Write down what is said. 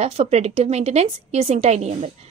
For predictive maintenance using TinyML.